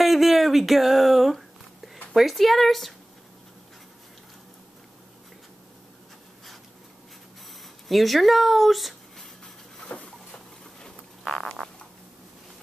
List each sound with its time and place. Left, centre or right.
0.0 s music: centre
2.1 s speech: centre
7.9 s speech: centre
10.0 s a sound: centre
11.2 s speech: centre